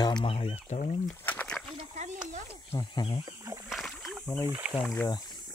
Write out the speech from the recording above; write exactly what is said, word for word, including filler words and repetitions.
Ya más allá está hondo. Ajá. Bueno, ahí están ya.